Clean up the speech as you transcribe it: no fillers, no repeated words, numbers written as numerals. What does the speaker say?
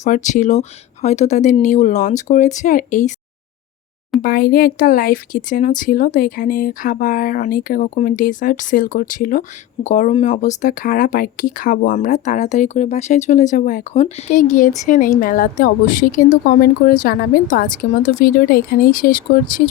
Offer ছিল, হয়তো তাদের নিউ লঞ্চ করেছে। আর এই বাইরে একটা লাইভ কিচেনও ছিল, তো এখানে খাবার অনেক রকমের ডেজার্ট সেল করছিল। গরমে অবস্থা খারাপ, আর কি খাবো আমরা, তাড়াতাড়ি করে বাসায় চলে যাব এখন। কে গিয়েছেন এই মেলাতে অবশ্যই কিন্তু কমেন্ট করে জানাবেন। তো আজকের মতো ভিডিওটা এখানেই শেষ করছি।